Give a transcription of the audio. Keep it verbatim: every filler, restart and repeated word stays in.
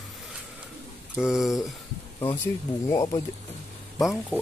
Ke naon sih, Bungo apa Bangko.